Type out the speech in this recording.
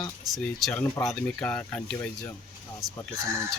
శ్రీ చరణ్ ప్రాథమిక కంటి వైద్యం హాస్పిటల్కి సంబంధించి.